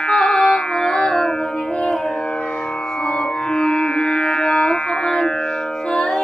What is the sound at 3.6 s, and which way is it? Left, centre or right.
Music, left.